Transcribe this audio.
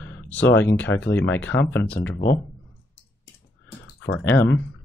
So I can calculate my confidence interval for M.